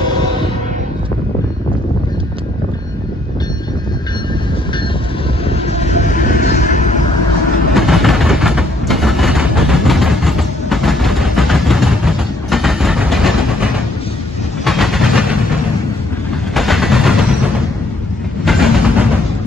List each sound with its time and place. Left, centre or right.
5.8 s vehicle: centre
7.7 s train: centre
16.5 s vehicle: centre
18.4 s train: centre